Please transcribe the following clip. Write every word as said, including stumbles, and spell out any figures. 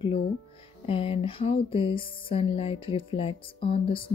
Glow and how this sunlight reflects on the snow.